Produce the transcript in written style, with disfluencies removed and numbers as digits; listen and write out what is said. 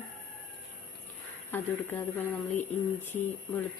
അത് കൊടുക്കുക. അതുപോലെ നമ്മൾ ഇഞ്ചി വെളുത്തുള്ളി.